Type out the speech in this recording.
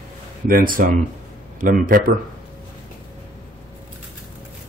Then some lemon pepper.